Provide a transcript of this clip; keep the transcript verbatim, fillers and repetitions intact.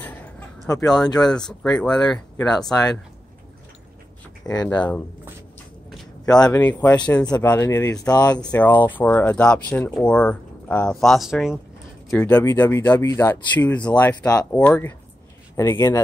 Hope you all enjoy this great weather. Get outside. And um, if y'all have any questions about any of these dogs, they're all for adoption or uh, fostering through w w w dot choose life dot org. And again, that